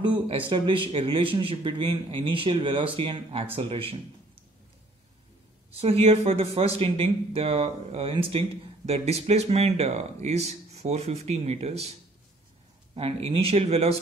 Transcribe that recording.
To establish a relationship between initial velocity and acceleration. So here for the first instinct, the displacement is 450 meters and initial velocity.